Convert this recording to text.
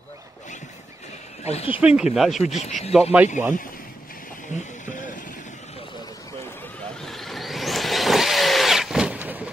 I was just thinking that, should we just like make one?